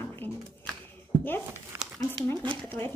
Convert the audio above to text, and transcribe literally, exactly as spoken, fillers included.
Մաքուր լինի։ Եվ անցնում ենք մեր կտորի։